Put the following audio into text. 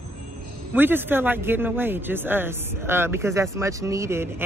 We just felt like getting away, just us, because that's much needed.